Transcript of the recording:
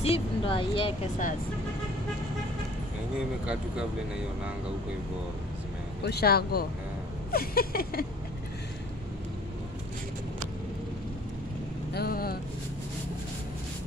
Ndo aiweke sasa. Yenyewe imekatuka vile naionanga huko hivyo zimeenda. Ushago. Eh. Oh.